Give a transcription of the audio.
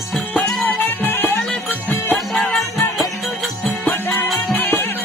7 சுத்தி.